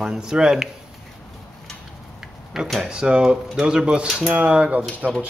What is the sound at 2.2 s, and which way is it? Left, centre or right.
Speech, centre.